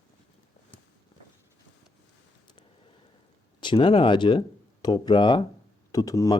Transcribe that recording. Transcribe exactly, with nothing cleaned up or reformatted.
Çınar ağacı toprağa tutunmak.